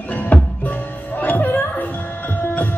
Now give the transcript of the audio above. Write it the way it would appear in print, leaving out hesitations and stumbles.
ช่วยด้วย